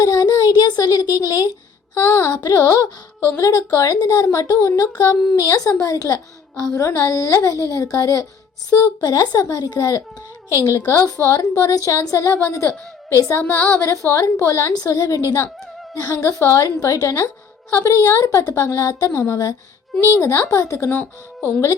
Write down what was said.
சூப்பரான ஐடியா சொல்லியிருக்கீங்களே. அப்புறம் உங்களோட குழந்தனார் மட்டும் ஒன்றும் கம்மியாக சம்பாதிக்கல, அவரும் நல்ல வேலையில் இருக்காரு, சூப்பராக சம்பாதிக்கிறாரு. எங்களுக்கு ஃபாரின் போகிற சான்ஸ் எல்லாம் வந்தது. பேசாமல் அவரை ஃபாரின் போகலான்னு சொல்ல வேண்டியதான். நாங்கள் ஃபாரின் போயிட்டோன்னா அப்புறம் யார் பார்த்துப்பாங்களா அத்தை மாமாவை? நீங்கள் தான் பார்த்துக்கணும். உங்களுக்கு.